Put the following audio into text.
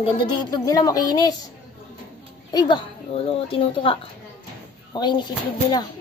Ang ganda din itlog nila, makinis. Ay ba, lolo, tinutuka. Makinis itlog nila.